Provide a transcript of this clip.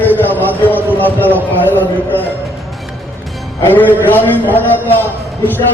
त्या माध्यमातून आपल्याला पाहायला मिळत आहे. आणि ग्रामीण भागातला दुष्काळ.